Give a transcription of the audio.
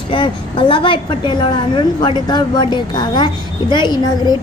Vallabhbhai பட்டேலோட 143rd பர்த்டேக்காக இதை inaugurate.